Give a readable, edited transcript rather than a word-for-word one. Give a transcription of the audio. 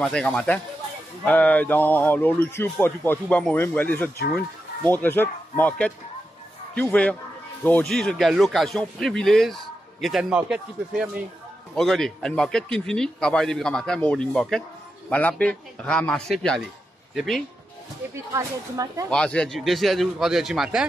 Gramatin, gramatin. Lor YouTube, partou, partou, ba momem, ou lezot dimoun, montre zot market ki ouver. Zordi, zot gagn lokazion, privilez, get enn market ki pe ferme. Regarde, enn market ki fini travay depi gramatin, morning market, bann la pe ramase pe ale. Depi? Depi 3 er dimatin. 3 er, 2 er, 3 er dimatin.